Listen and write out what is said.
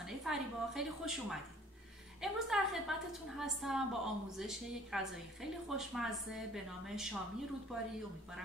فریبا خیلی خوش اومدید. امروز در خدمتتون هستم با آموزش یک غذای خیلی خوشمزه به نام شامی رودباری. امیدوارم.